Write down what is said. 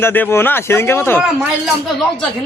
দেবো না সেদিনকের মতো। মারলাম তো লজ্জা।